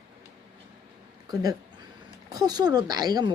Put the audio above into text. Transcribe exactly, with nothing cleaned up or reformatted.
근데 커서로 나이가.